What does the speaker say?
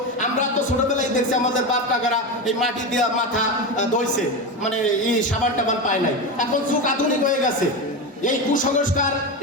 আমরা তো ছোটবেলায় দেখছি আমাদের বাপ কাকারা এই মাটি দিয়া মাথা ধুইছে, মানে এই সাবান টাবান পায় নাই। এখন যুগ আধুনিক হয়ে গেছে, এই কুসংস্কার।